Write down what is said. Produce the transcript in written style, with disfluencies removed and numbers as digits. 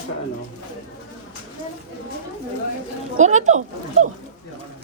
Sa ano? Or ito. Ito.